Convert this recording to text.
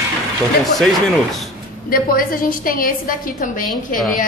Tô com 6 minutos. Depois a gente tem esse daqui também, que ele